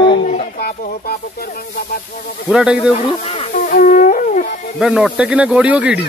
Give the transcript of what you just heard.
ପୁରା ଟେକି ଦେ ଉପରୁ। ବେ, ନ ଟେକିନେ ଗଡ଼ିବ କି ଏଠି?